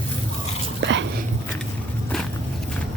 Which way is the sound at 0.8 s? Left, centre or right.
Right.